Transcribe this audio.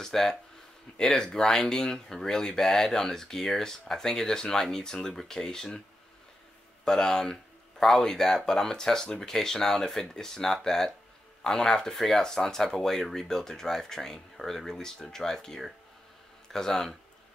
Is that it is grinding really bad on its gears. I think it just might need some lubrication. But probably that. But I'm gonna test lubrication out. If it's not that, I'm gonna have to figure out some type of way to rebuild the drivetrain or to release the drive gear. Cause